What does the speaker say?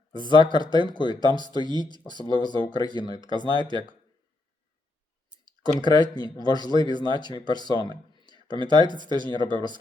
За картинкою там стоїть, особливо за Україною, така, знаєте, як конкретні, важливі, значимі персони. Пам'ятаєте, цей тиждень я робив.